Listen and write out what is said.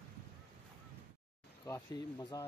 काफ़ी मज़ा।